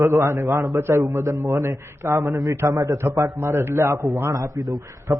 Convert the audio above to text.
ભગવાને વાણ બચાવ્યું મદન મોહને કે આ મને મીઠા માટે થપાટ મારે એટલે આખું વાણ આપી દઉં.